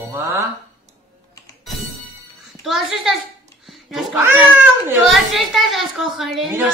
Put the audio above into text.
Toma. Todas estas las cogeré. Todas estas las cogeré. Mira.